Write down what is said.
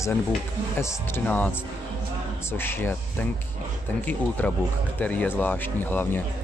ZenBook S13, což je tenký ultrabook, který je zvláštní hlavně